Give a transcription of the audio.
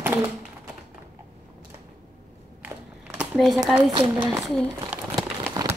Sí. ¿Ves? Acá dice en Brasil.